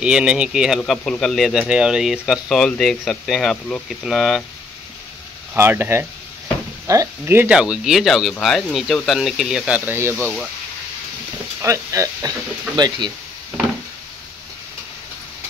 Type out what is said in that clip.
ये नहीं कि हल्का फुल्का लेदर है। और ये इसका सोल देख सकते हैं आप लोग कितना हार्ड है। गिर जाओगे, गिर जाओगे भाई, नीचे उतरने के लिए कर रही है बउआ। बैठिए।